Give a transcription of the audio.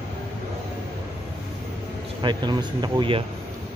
Saka ito naman si Kuya.